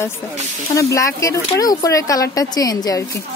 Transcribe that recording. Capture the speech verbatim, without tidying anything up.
আছে, মানে ব্ল্যাকের উপরে উপরের কালারটা চেঞ্জ আর কি।